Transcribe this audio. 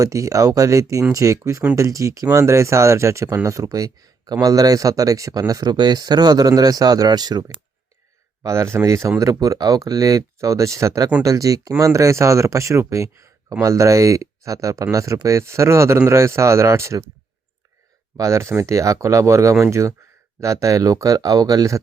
अवकाळी 321 क्विंटलची, किमान दर आहे 6450 रुपये, कमाल दर आहे 7150 रुपये, सर्वसाधारण दर आहे 6800 रुपये. बाजार समिती समुद्रपूर, आवक आले 1417 क्विंटलची, किमान दर आहे 6500 रुपये, कमाल दर आहे 7050 रुपये, सर्वसाधारण दर आहे 6800 रुपये. बाजार समिती अकोला बोरगाव मंजू जात आहे लोकल, आवक आले.